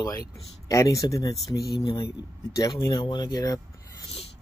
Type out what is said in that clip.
Like adding something that's making me like definitely not want to get up.